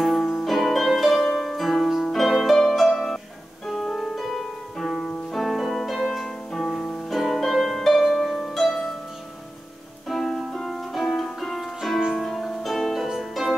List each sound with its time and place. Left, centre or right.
0.0 s music: centre
2.0 s harp: centre
2.9 s music: centre
6.8 s music: centre
7.1 s harp: centre
10.0 s music: centre